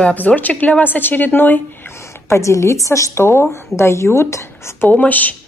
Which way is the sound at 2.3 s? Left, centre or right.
Left.